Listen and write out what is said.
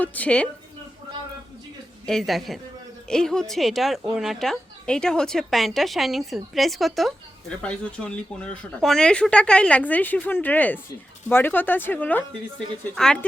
হচ্ছে এই দেখেন, এই হচ্ছে এটার ওড়নাটা, এইটা হচ্ছে প্যান্টটা, shining silk. Price কত? এটা প্রাইস হচ্ছে অনলি 1500 টাকা। 1500 টাকায় luxury chiffon dress. Body কত আছে এগুলো? 38 থেকে 46।